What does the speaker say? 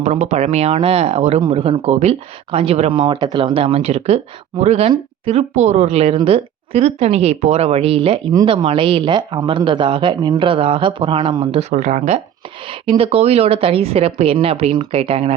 ரொம்ப பழமையான ஒரு முருகன் கோவில். காஞ்சிபுரம் மாவட்டத்தில் வந்து அமைஞ்சிருக்கு. முருகன் திருப்போரூர்லேருந்து திருத்தணிகை போகிற வழியில் இந்த மலையில் அமர்ந்ததாக நின்றதாக புராணம் வந்து சொல்கிறாங்க. இந்த கோவிலோட தனி சிறப்பு என்ன அப்படின்னு கேட்டாங்கன்னா.